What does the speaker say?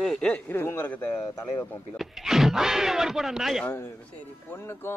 தூங்குறதுக்கு தலையில வைப்போம் பிலோ. சரி, பொண்ணுக்கும்.